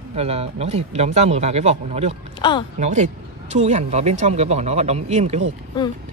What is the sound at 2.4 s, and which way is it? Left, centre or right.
Speech, centre.